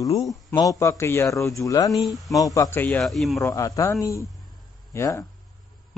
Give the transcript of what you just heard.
Mau pakai ya rojulani, mau pakai ya imro'atani, ya.